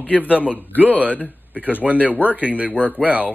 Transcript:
Give them a good, because when they're working, they work well.